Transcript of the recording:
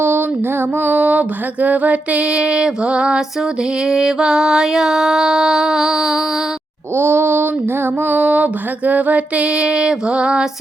ನಮೋ ಭಗವತೆ ವಾಸುದೇವಾಯ. ಓಂ ನಮೋ ಭಗವತೆ.